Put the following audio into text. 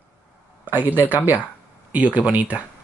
Hay que intercambiar. Y yo, qué bonita.